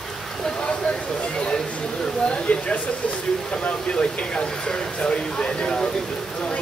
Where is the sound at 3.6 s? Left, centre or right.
Left.